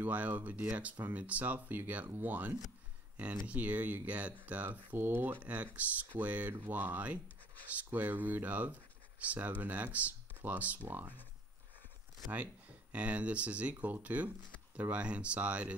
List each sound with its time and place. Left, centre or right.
0.0 s speech: right
12.9 s speech: centre